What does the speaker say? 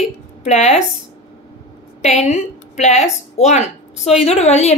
Plus 10 plus 1. So இதோட value.